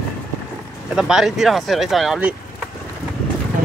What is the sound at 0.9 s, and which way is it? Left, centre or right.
A man's voice, centre.